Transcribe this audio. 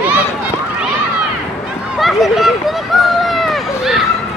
Pass it back to the goalie!